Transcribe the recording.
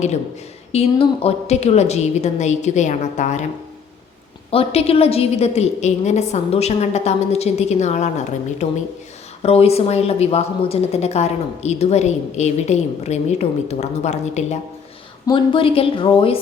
എങ്കിലും ഇന്നും ഒറ്റയ്ക്കുള്ള ജീവിതം നയിക്കുകയാണ് താരം. ഒറ്റയ്ക്കുള്ള ജീവിതത്തിൽ എങ്ങനെ സന്തോഷം കണ്ടെത്താമെന്ന് ചിന്തിക്കുന്ന ആളാണ് റിമി ടോമി. റോയ്സുമായുള്ള വിവാഹമോചനത്തിന്റെ കാരണം ഇതുവരെയും എവിടെയും റിമി ടോമി തുറന്നു പറഞ്ഞിട്ടില്ല. മുൻപൊരിക്കൽ റോയ്സ്